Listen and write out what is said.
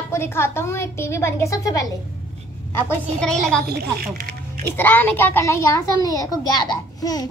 आपको दिखाता हूँ एक टीवी बन गया। सबसे पहले आपको इसी तरह ही लगा के दिखाता हूँ। इस तरह हमें क्या करना है, यहाँ से हमने देखो गैप है।